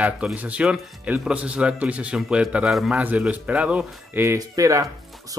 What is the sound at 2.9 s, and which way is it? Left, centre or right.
Speech, right.